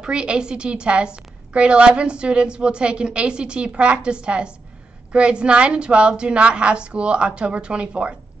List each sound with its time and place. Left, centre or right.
0.0 s a woman's voice: centre